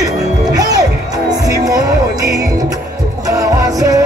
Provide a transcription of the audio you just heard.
Hey! Simoni mawazo.